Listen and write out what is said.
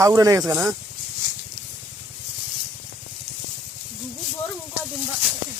উড়ে নিয়ে গেছে না? গুগু ধর মুখ।